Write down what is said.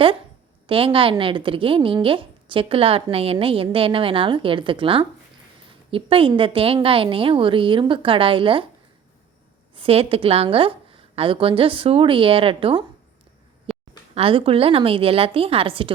தேங்காய் எண்ணெய் எடுத்திருக்கேன். நீங்கள் செக்கில் ஆட்டின எண்ணெய் எந்த எண்ணெய் வேணாலும் எடுத்துக்கலாம். இப்போ இந்த தேங்காய் எண்ணெயை ஒரு இரும்பு கடாயில் சேர்த்துக்கலாங்க. அது கொஞ்சம் சூடு ஏறட்டும். அதுக்குள்ளே நம்ம இது எல்லாத்தையும் அரைச்சிட்டு.